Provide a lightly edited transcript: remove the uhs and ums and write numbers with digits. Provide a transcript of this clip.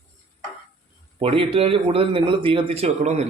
പൊടി ഇട്ട് കഴിഞ്ഞാൽ കൂടുതൽ നിങ്ങൾ തീ കത്തിച്ച് വെക്കണമെന്നില്ല.